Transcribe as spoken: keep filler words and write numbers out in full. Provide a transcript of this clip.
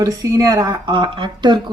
ஒரு சீனியர் ஆக்டருக்கு.